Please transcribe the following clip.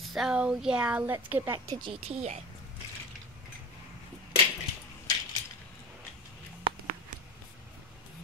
So yeah, let's get back to GTA.